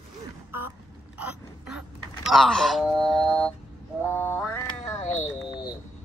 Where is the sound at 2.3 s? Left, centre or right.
Centre.